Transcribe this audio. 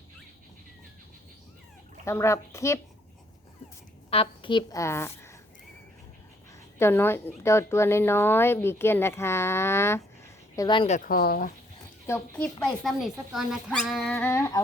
สำหรับคลิป อัพคลิป เจ้าน้อยเจ้าตัวน้อยๆบีเกนนะคะ ในบ้านกับคอ จบคลิปไปซ้ำนี่สักก่อนนะคะ เอา